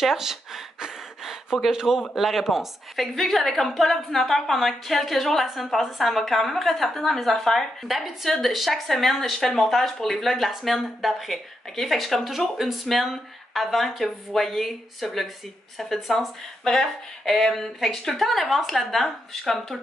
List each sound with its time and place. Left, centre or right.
0.0 s a woman's voice: centre